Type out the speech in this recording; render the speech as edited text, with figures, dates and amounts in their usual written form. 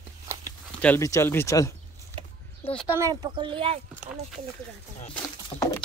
चल भी चल भी चल। दोस्तों मैंने पकड़ लिया है, अब मैं इसको लेके जाता हूँ।